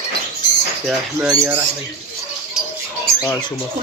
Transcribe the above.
يا رحمن يا رحيم. ها أنتم.